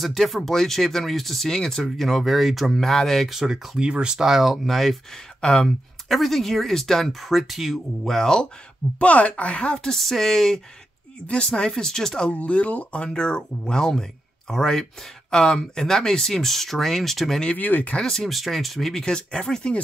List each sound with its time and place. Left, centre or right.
0.0 s speech: centre
3.3 s speech: centre
3.8 s speech: centre
4.2 s speech: centre
5.4 s speech: centre
6.1 s speech: centre
9.0 s speech: left
12.3 s speech: left; by 17.4 s centre
17.6 s speech: left
17.9 s speech: centre